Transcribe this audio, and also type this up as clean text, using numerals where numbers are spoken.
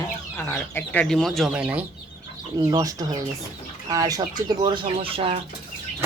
আর একটা ডিমও জমে নাই, নষ্ট হয়ে গেছে। আর সবচেয়ে বড় সমস্যা।